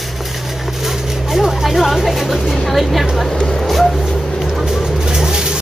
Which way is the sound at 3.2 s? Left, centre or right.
Centre.